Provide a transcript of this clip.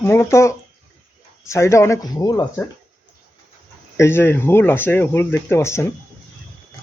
মূলত সাইডে অনেক হুল আছে, এই যে হুল আছে, হুল দেখতে পাচ্ছেন।